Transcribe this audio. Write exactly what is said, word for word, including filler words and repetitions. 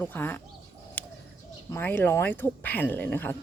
ลูกค้า ไม้ร้อยทุกแผ่นเลยนะคะ